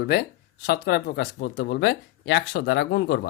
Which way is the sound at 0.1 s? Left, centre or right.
Left.